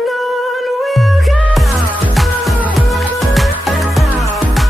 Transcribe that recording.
On we'll go.